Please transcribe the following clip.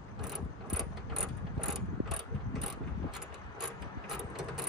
(no speech)